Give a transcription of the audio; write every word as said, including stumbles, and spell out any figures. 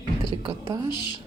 Трикотаж.